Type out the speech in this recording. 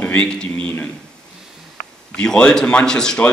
Bewegt die Mienen. Wie rollte manches stolze